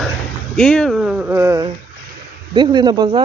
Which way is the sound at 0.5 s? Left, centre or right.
Centre.